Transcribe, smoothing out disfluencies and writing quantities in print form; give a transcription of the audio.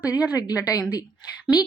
Period regulate అయింది. మీ.